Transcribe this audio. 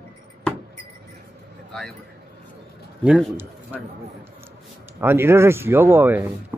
待一会儿。您啊，你这是学过呗？